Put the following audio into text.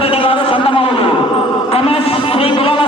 రెడ్డి గారు సంతమాగులూరు. కమేష్ శ్రీ గులాల.